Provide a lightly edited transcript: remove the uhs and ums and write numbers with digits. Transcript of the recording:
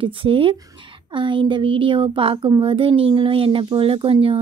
இந்த வீடியோவை பார்க்கும்போது நீங்களும் என்னை போல் கொஞ்சம்.